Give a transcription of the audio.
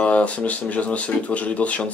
Já si myslím, že jsme si vytvořili dost šancí.